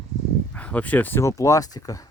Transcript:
Вообще всього пластика.